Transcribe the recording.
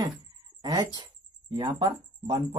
H यहाँ पर 1.